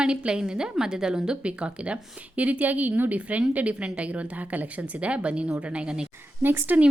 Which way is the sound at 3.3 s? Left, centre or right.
Right.